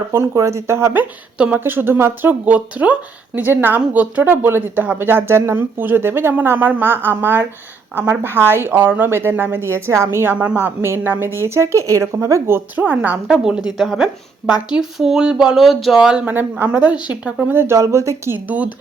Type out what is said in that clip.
অর্পণ করে দিতে হবে। তোমাকে শুধুমাত্র গোত্র, নিজের নাম গোত্রটা বলে দিতে হবে, যার যার নামে পুজো দেবে। যেমন আমার মা আমার আমার ভাই অর্ণব এদের নামে দিয়েছে, আমি আমার মা মেয়ের নামে দিয়েছি আর কি। এরকমভাবে গোত্র আর নামটা বলে দিতে হবে। বাকি ফুল বলো, জল, মানে আমরা তো শিব ঠাকুরের মধ্যে জল বলতে কি দুধ।